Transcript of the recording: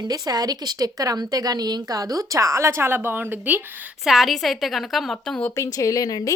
అండి. శారీకి స్టిక్కర్ అంతే గాని ఏం కాదు. చాలా చాలా బాగుంటుంది. శారీస్ అయితే కనుక మొత్తం ఓపెన్ చేయలేనండి.